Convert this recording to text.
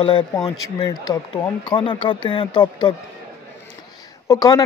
है 5 मिनट तक, तो हम खाना खाते हैं तब तक। और खाना।